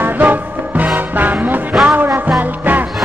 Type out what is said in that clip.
Dos. Vamos ahora a saltar.